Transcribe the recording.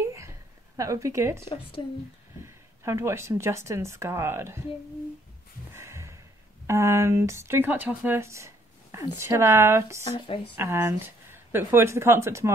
That would be good. Justin. Time to watch some Justin Scard. Yay. And drink hot chocolate and chill out and look forward to the concert tomorrow.